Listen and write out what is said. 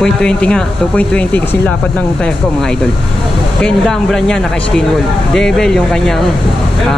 2.20 nga, 2.20 kasi lapad ng tire ko mga idol. Kenda ang brand niya, naka skin wall. Devil yung kanyang